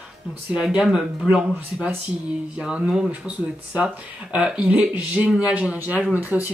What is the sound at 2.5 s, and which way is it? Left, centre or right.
Speech, centre.